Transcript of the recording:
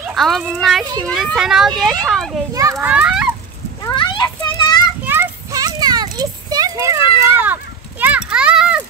Ama bunlar şimdi sen al diye kavga ediyorlar. Ya al. Ya hayır sen al. Ya sen al. İstemiyorum. Ya al.